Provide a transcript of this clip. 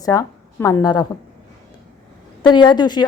मानणार आहोत. तर या दिवशी.